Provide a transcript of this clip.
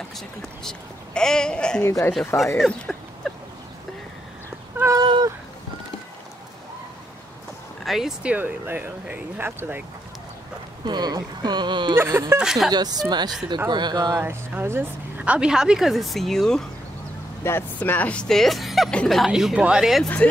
You guys are fired. Oh. Are you still like, okay, you have to like, Just smash to the ground. Oh gosh, I'll be happy because it's you that smashed it. Because you bought it.